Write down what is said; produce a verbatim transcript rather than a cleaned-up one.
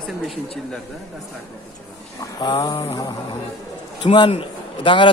Sakson beshinchi yillarda dastlabki o'quvchilar. Ha, ha, ha. Tuman Dang'ara.